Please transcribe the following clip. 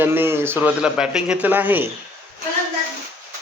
यांनी सुरुवातीला बॅटिंग घेतलेलं आहे.